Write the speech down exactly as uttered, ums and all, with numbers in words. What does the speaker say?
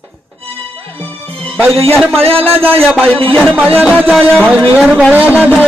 बाई येरमाळ्याला जाया, बाई मी येरमाळ्याला जाया. बाई मी येरमाळ्याला.